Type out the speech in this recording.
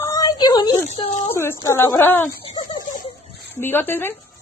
¡Ay, qué bonito! Su descalabrada. Bigotes, ven.